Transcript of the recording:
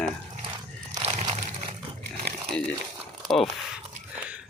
এই যে ওফ।